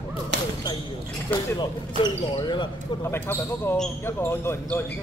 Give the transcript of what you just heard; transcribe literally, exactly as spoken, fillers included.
最低嘅，最耐最耐㗎啦。係咪靠近嗰個一個老人老人院？